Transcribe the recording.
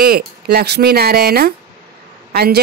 A Lakshminarayana, Anjan.